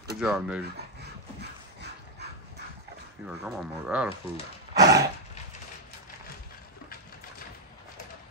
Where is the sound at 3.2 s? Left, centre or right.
Centre.